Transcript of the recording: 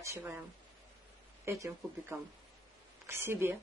Этим кубиком к себе.